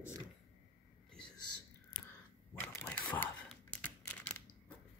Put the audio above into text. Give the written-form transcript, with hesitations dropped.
This is one of my fav.